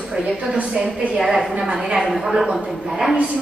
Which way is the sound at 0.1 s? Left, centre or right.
Right.